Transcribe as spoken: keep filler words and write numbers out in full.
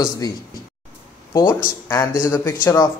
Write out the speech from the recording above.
S B port, and this is the picture of.